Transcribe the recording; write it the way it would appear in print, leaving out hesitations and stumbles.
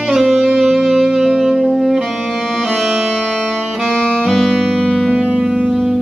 (no speech)